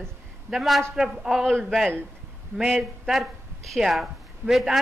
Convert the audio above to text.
The master of all wealth, may Tarkshya with